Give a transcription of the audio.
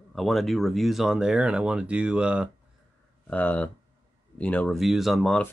I want to do reviews on there, and I want to do you know, reviews on